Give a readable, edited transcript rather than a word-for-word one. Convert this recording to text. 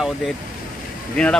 ওদের গ্রেনাডা।